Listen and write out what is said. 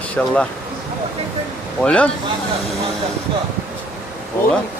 Maşallah. Oğlum. Oğlum.